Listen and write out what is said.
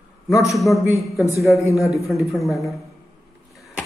Not should not be considered in a different, different manner.